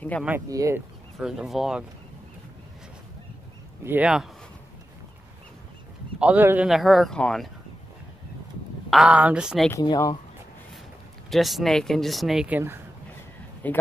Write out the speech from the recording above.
Think that might be it for the vlog. Yeah. Other than the Huracan. Ah, I'm just snaking, y'all. Just snaking, just snaking.